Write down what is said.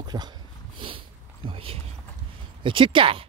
Úgy. Öcsike!